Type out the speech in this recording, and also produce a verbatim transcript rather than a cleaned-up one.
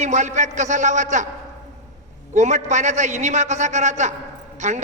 मलपॅड कसा लावायचा, कोमट पाण्याचा इनिमा कसा करायचा, थंड.